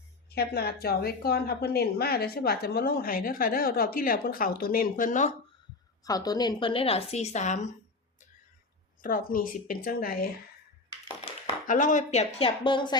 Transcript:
แคปหน้าจอไว้ก่อนถ้าเพิ่นเน้นมาเดี๋ยวฉบับจะมาลงให้เด้อค่ะเด้อรอบที่แล้วเพิ่นเข้าตัวเน้นเพิ่นเนาะ เข้าตัวเน้นเพิ่นได้ล่ะ43รอบนี้สิเป็นจังใด เอาลองไปเปรียบเทียบเบิ่งใส่